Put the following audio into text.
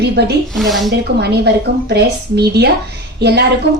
Everybody, இங்க வந்திருக்கும் அனைவருக்கும், பிரஸ், மீடியா எல்லாருக்கும்.